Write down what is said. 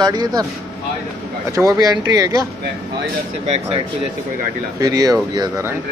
गाड़ी इधर? हाँ, इधर तो गाड़ी। अच्छा, वो भी एंट्री है क्या? हाँ, इधर से बैक साइड को जैसे कोई गाड़ी लाता है। फिर ये हो गया इधर, है?